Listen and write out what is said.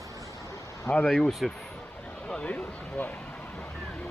هذا يوسف. هذا يوسف.